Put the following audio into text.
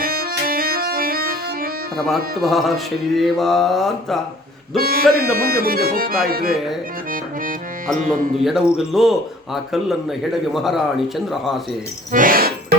ಪರಮಾತ್ಮ ಶನಿದೇವ ಅಂತ ದುಃಖದಿಂದ ಮುಂದೆ ಮುಂದೆ ಹೋಗ್ತಾ ಇದ್ರೆ ಅಲ್ಲೊಂದು ಎಡವುಗಲ್ಲು, ಆ ಕಲ್ಲನ್ನು ಹೆಡವಿ ಮಹಾರಾಣಿ ಚಂದ್ರಹಾಸೆ.